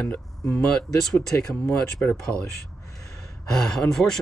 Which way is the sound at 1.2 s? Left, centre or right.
Left.